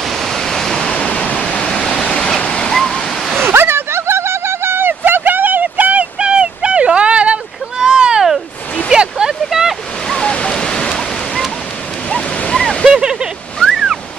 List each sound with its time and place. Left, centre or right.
0.1 s waves: centre
0.8 s waterfall: left
1.7 s waterfall: centre
3.4 s a sound: right
6.1 s a sound: right
9.4 s waterfall: centre
10.0 s a sound: centre
12.1 s waves: left
12.8 s waterfall: centre
13.7 s waves: centre